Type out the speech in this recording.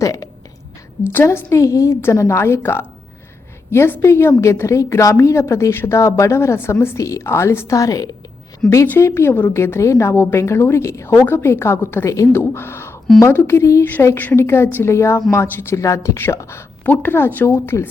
ಜನಸ್ನೇಹಿ ಜನನಾಯಕ SBM ಗೆದ್ದರೆ ಗ್ರಾಮೀಣ ಪ್ರದೇಶದ ಬಡವರ ಸಮಸ್ಯೆ ಆಲಿಸ್ತಾರೆ. ಬಿಜೆಪಿಯವರು ಗೆದ್ದರೆ ನಾವು ಬೆಂಗಳೂರಿಗೆ ಹೋಗಬೇಕಾಗುತ್ತದೆ ಎಂದು ಮಧುಗಿರಿ ಶೈಕ್ಷಣಿಕ ಜಿಲ್ಲೆಯ ಮಾಜಿ ಜಿಲ್ಲಾಧ್ಯಕ್ಷ ಪುಟ್ಟರಾಜು ತಿಳಿಸಿದರು.